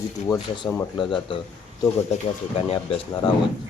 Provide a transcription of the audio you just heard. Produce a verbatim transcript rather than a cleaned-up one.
Towards असं म्हटलं जातं, तो घटक या ठिकाणी अभ्यासणार आहोत.